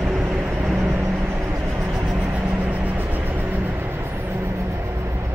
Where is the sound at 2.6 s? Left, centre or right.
Centre.